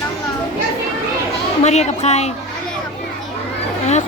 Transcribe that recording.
มาเรียนกับใคร มาเรียนกับครูจิ๋ว เออ